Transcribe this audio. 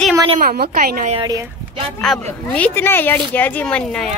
મને માં મકાઈ ન અડે, આ મીત નહીં અડી કે હજી મને ન.